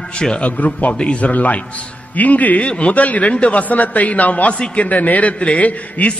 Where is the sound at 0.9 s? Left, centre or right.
Left.